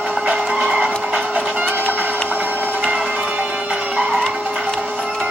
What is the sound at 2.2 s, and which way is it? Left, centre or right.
Printer, right.